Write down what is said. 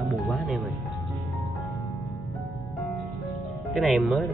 Buồn quá anh em ơi. Cái này mới.